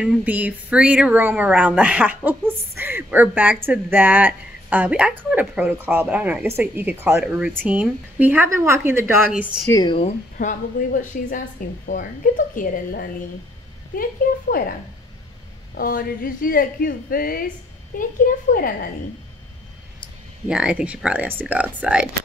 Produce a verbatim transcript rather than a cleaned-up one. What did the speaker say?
Be free to roam around the house. We're back to that. Uh, we I call it a protocol, but I don't know. I guess you could call it a routine. We have been walking the doggies too. Probably what she's asking for. ¿Qué tú quieres, Lali? ¿Tienes que ir afuera? Oh, did you see that cute face? ¿Tienes que ir afuera, Lali? Yeah, I think she probably has to go outside.